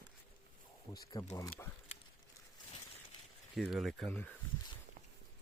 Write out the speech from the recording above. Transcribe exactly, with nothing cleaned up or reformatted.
Хуська бомба. Які великани.